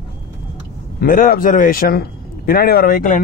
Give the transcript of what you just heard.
Mirror observation, பின்னாடி வர vehicle.